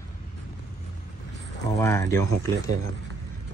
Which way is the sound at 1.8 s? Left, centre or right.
Centre.